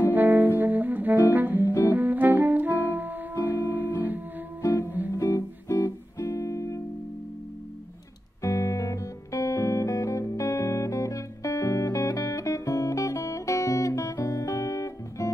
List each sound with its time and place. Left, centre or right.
0.1 s music: right
4.6 s music: left
8.4 s music: left